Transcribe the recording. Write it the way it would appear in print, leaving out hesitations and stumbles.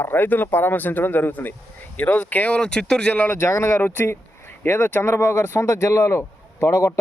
రైతులను పరామర్శించడం జరుగుతుంది. ఈరోజు కేవలం చిత్తూరు జిల్లాలో జగన్ గారు వచ్చి ఏదో చంద్రబాబు గారి సొంత జిల్లాలో తొడగొట్ట.